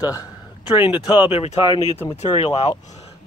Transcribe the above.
To drain the tub every time to get the material out.